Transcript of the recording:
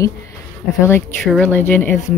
I feel like True Religion is